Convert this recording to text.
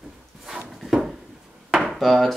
But